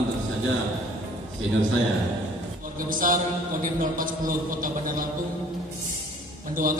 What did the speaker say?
Tentu saja senior saya. Keluarga besar Kodim 0410 Kota Bandar Lampung mendoakan.